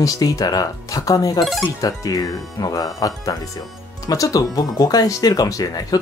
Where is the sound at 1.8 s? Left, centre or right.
Left.